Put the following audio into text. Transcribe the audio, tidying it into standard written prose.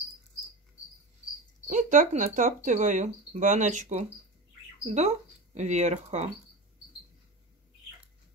И так натаптываю баночку до верха.